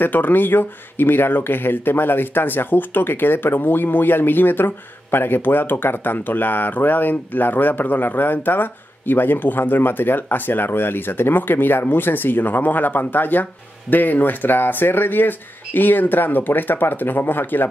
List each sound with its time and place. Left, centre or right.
0.0 s speech: left